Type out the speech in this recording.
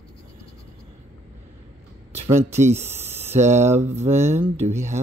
27. Do we have?